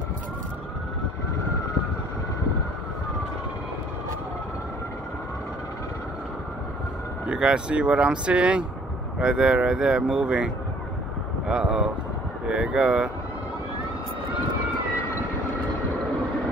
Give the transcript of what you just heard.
You guys see what I'm seeing? Right there, moving. Uh-oh, here it go.